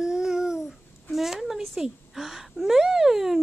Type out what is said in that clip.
Moon, let me see. Moon!